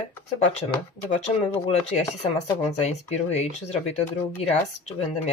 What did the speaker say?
Zobaczymy. Zobaczymy w ogóle, czy ja się sama sobą zainspiruję i czy zrobię to drugi raz, czy będę miała.